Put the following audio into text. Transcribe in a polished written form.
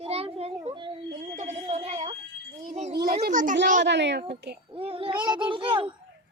ఎంత పెద్ద సొరకాయ. వీళ్ళైతే ముగ్గులు అవుతాయి. ఓకే.